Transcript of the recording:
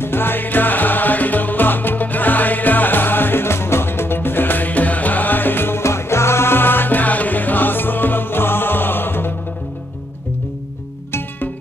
لا إله إلا الله، لا إله إلا الله، لا إله إلا الله، يا نبي رسول الله.